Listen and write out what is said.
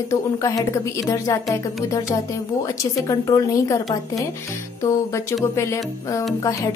तो उनका हेड कभी इधर जाता है कभी उधर जाते हैं, वो अच्छे से कंट्रोल नहीं कर पाते हैं। तो बच्चों को पहले उनका हेड।